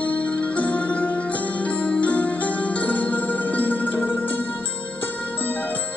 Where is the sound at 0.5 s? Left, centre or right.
Left.